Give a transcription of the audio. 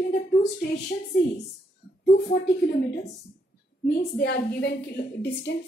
Between the two stations is 240 kilometers, means they are given distance.